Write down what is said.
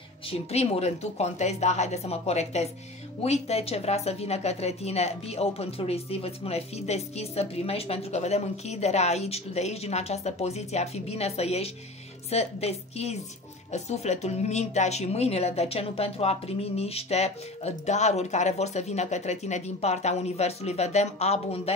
Și în primul rând tu contezi, da, haide să mă corectez. Uite ce vrea să vină către tine, be open to receive, îți spune, fii deschis să primești, pentru că vedem închiderea aici, tu de aici, din această poziție, ar fi bine să ieși, să deschizi sufletul, mintea și mâinile, de ce nu, pentru a primi niște daruri care vor să vină către tine din partea Universului. Vedem abundență.